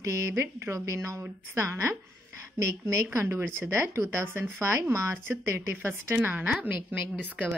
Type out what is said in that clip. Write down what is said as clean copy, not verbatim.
David റോബിനോവിറ്റ്സ് ആണ് make make കണ്ടുപിടിച്ചത്. 2005 March 31-നാണ് make make discover.